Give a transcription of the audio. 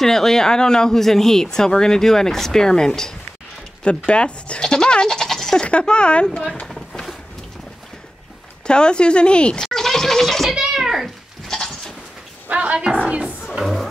Fortunately, I don't know who's in heat, so we're going to do an experiment. The best. Come on. Come on. Tell us who's in heat. Wait till he gets in there. Well, I guess he's...